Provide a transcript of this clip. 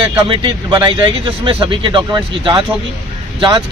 Committee बनाई जाएगी जिसमें सभी के डॉक्यूमेंट्स की जांच होगी। जांच।